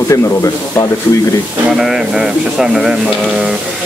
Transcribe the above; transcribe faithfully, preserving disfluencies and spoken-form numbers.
Potem narobe, padec v igri? Ma ne vem, ne vem, še sam ne vem.